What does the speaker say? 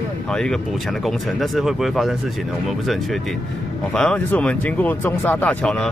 好，一个补强的工程，但是会不会发生事情呢？我们不是很确定。哦，反正就是我们经过中沙大桥呢。